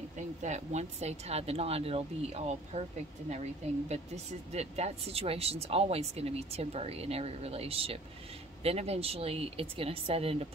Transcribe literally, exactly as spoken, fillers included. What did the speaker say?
Think that once they tie the knot, it'll be all perfect and everything. But this is that that situation's always gonna be temporary in every relationship. Then eventually it's gonna set into